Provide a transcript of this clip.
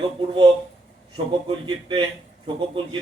পূর্বক শোককুল চিত্তে।